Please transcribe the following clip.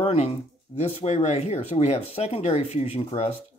Burning this way right here. So we have secondary fusion crust.